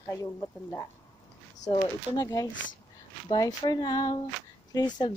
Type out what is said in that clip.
Kayong matanda. So, ito na guys. Bye for now. Please subscribe.